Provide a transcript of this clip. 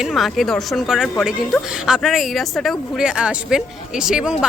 মাকে দর্শন করার পরে কিন্তু আপনারা এই রাস্তাটাও ঘুরে আসবেন এসে এবং।